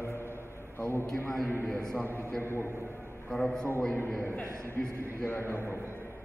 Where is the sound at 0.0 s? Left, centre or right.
Left.